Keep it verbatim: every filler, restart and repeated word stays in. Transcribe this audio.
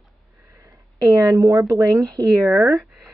And more bling here.